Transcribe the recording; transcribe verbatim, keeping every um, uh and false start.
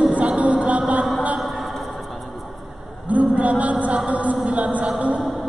Satu delapan enam, grup delapan satu sembilan satu.